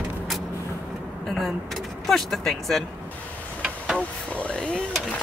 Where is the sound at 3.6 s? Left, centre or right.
Centre.